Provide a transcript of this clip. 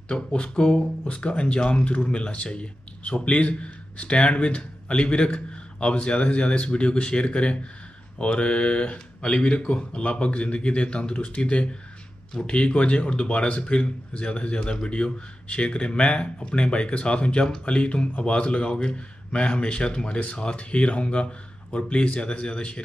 तो उसको उसका अंजाम ज़रूर मिलना चाहिए। So please stand with Ali Virk. आप ज़्यादा से ज़्यादा इस वीडियो को शेयर करें और अली विरक को अल्लाह पाक ज़िंदगी दे, तंदुरुस्ती दे, वो ठीक हो जाए और दोबारा से फिर ज़्यादा से ज़्यादा वीडियो शेयर करें। मैं अपने भाई के साथ हूँ, जब अली तुम आवाज़ लगाओगे मैं हमेशा तुम्हारे साथ ही रहूँगा और प्लीज़ ज़्यादा से ज़्यादा शेयर।